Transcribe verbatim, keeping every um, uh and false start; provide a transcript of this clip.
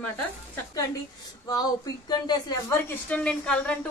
అనమాట. చక్కండి. Wow, pink అంటే అసలు ఎవరికి ఇష్టం లేని కలర్ అంటూ.